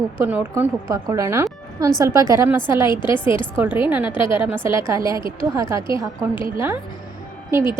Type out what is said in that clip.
ಉಪ್ಪು ನೋಡ್ಕೊಂಡು ಉಪ್ಪು ಹಾಕ್ಕೊಳ್ಳೋಣ. ಒಂದು ಸ್ವಲ್ಪ ಗರಂ ಮಸಾಲ ಇದ್ದರೆ ಸೇರಿಸ್ಕೊಳ್ರಿ. ನನ್ನ ಹತ್ರ ಗರಂ ಮಸಾಲ ಖಾಲಿ ಆಗಿತ್ತು, ಹಾಗಾಗಿ ಹಾಕ್ಕೊಂಡಿಲ್ಲ. ನೀವು.